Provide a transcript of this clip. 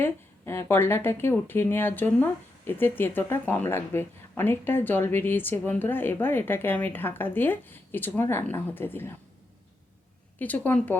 করলাটাকে উঠিয়ে নেওয়ার জন্য এতে তেতোটা কম লাগবে। অনেকটা জল বেরিয়েছে বন্ধুরা। এবার এটাকে আমি ঢাকা দিয়ে কিছুক্ষণ রান্না হতে দিলাম। কিছুক্ষণ পর।